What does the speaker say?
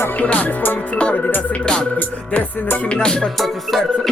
Kapturami, swoje uczynkowe adidasy, trampki. Dresy nosimy na spacerze sercu.